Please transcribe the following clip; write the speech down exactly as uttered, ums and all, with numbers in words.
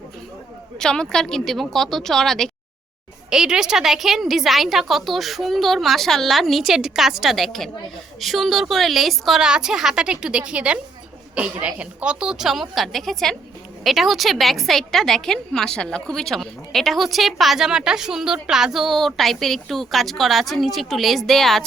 চমৎকার কিন্তু, এবং কত চড়া দেখ। এই ড্রেসটা দেখেন, ডিজাইনটা কত সুন্দর মাশাআল্লাহ। নিচের কাজটা দেখেন, সুন্দর করে লেস করা আছে। হাতাটা একটু দেখিয়ে দেন। এই যে দেখেন কত চমৎকার, দেখেছেন? এটা হচ্ছে ব্যাক সাইডটা দেখেন, মাশাআল্লাহ খুবই চমৎকার। এটা হচ্ছে পাজামাটা, সুন্দর প্লাজো টাইপের একটু কাজ করা আছে, নিচে একটু লেস দেয়া আছে।